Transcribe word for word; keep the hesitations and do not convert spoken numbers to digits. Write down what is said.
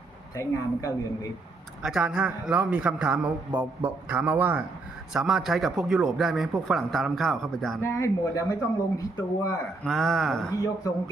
ใช้งานมันก็เรืองฤทธิ์ อาจารย์ฮะ แล้วมีคำถามมาบอกบอกถามมาว่า สามารถใช้กับพวกยุโรปได้ไหมพวกฝรั่งตาลำข้าวครับอาจารย์ ได้หมดอะไม่ต้องลงที่ตัว อ่า ลงที่ยกทรง